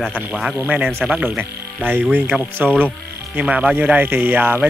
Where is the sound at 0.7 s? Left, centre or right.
Centre.